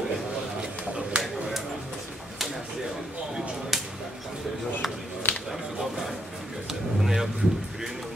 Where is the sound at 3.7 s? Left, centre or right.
Centre.